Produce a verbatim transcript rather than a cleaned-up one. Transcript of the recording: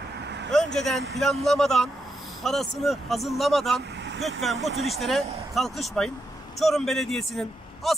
Önceden planlamadan, parasını hazırlamadan lütfen bu tür işlere kalkışmayın. Çorum Belediyesi'nin